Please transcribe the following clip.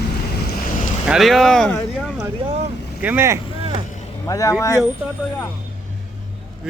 હરિઓમ. હરિઓમ હરિઓમ. કેમે મજામાં? ઉતારતો.